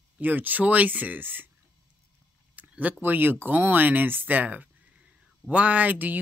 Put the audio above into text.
Your choices. Look where you're going and stuff. Why do you